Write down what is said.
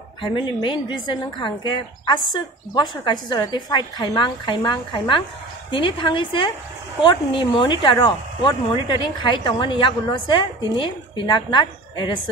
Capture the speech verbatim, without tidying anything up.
Phaimani main reason wngkha hingke aswk bosor kaisa jora tei fight khaimang khaimang khaimang tini thangwi se court ni monitor o court monitoring khai tongmani yagulo se tini Pinak Nath arrest.